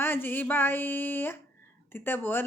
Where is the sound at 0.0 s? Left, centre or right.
Left.